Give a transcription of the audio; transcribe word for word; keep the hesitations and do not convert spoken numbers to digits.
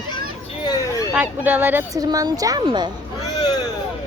Bak buralara tırmanacağım mı?